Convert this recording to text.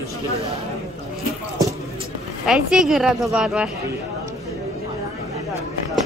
ऐसे गिर रहा था बार बार।